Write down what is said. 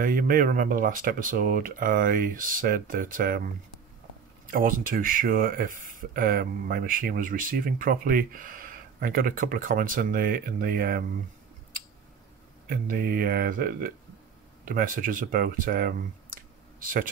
You may remember the last episode I said that I wasn't too sure if my machine was receiving properly. I got a couple of comments in the messages about